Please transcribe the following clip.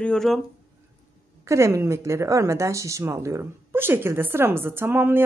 Örüyorum. Krem ilmekleri örmeden şişime alıyorum. Bu şekilde sıramızı tamamlayalım.